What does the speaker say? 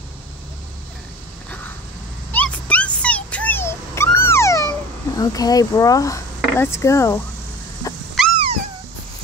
It's the tree! Come on! Okay, bro. Let's go.